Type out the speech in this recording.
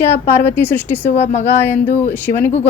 ಪಾರ್ವತಿ ಸೃಷ್ಟಿಸುವ ಮಗ ಎಂದು ಶಿವನಿಗೂ.